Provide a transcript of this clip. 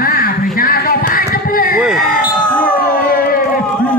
Aprisiado Woi.